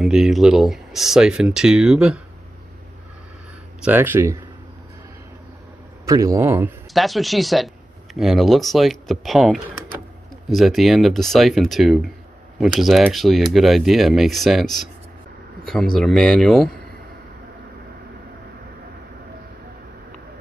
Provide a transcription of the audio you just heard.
The little siphon tube. It's actually pretty long. That's what she said. And it looks like the pump is at the end of the siphon tube, which is actually a good idea. It makes sense. It comes with a manual.